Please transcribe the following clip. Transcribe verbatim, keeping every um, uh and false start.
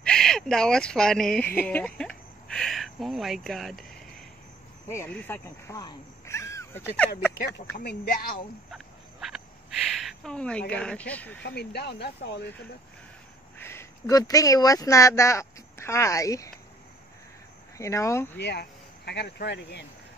That was funny. Yeah. Oh my God. Hey, at least I can climb. I just gotta be careful coming down. Oh my I gotta be gosh. Careful coming down. That's all, Elizabeth. Good thing it was not that high. You know? Yeah, I gotta try it again.